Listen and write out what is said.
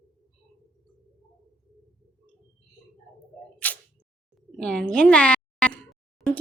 Yan, yun lang.